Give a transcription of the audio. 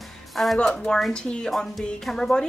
And I got warranty on the camera body.